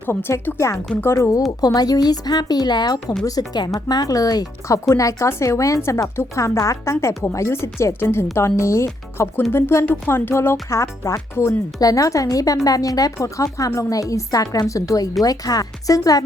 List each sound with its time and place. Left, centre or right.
0.0 s a woman's voice: left
1.5 s a woman's voice: left
11.8 s a woman's voice: left